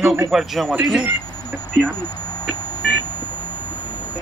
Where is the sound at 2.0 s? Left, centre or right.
Left.